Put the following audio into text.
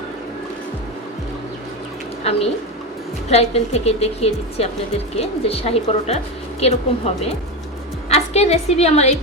আমি fry pan থেকে দেখিয়ে দিচ্ছি আপনাদেরকে যে শাহি পরোটা কীরকম হবে। আজকের রেসিপি আমার এই।